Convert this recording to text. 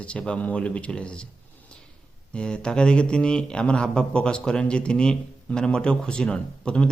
বা মৌলবি চলে এসেছে। তাকে দেখে তিনি এমন হাবভাব প্রকাশ করেন যে তিনি মানে মোটেও খুশি নন। প্রথমে।